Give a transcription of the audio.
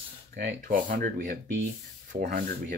Okay, 1200 we have B, 400 we have